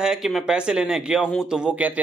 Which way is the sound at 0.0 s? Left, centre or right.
Centre.